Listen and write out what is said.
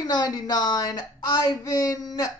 99 Ivan